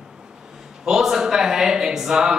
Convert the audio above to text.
हो सकता है एग्जाम।